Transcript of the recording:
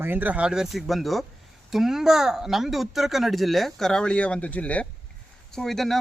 ಮಹೇಂದ್ರ ಹಾರ್ಡ್ವೇರ್ಸಿಗೆ ಬಂದು ತುಂಬ ನಮ್ಮದು ಉತ್ತರ ಕನ್ನಡ ಜಿಲ್ಲೆ, ಕರಾವಳಿಯ ಒಂದು ಜಿಲ್ಲೆ. ಸೊ ಇದನ್ನು.